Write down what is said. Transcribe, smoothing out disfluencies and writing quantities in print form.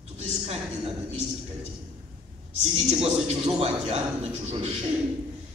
Тут искать не надо, мистер Кальдини. Сидите возле чужого океана на чужой шее.